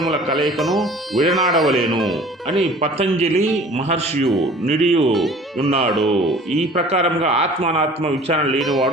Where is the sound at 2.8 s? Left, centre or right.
Right.